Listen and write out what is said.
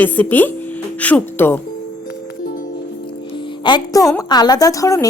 Recipe শুক্তো। একদম আলাদা ধরনের।